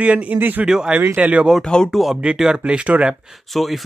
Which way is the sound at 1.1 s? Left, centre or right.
Right.